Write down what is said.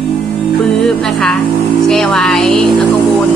ปึ๊บนะคะ แช่ไว้แล้วก็วน